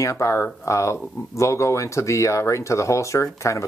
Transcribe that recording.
Our logo into the right into the holster, kind of a